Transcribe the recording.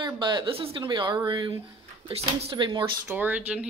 But this is gonna be our room. There seems to be more storage in